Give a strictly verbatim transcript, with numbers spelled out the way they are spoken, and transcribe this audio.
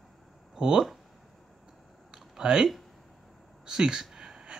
four, five, six.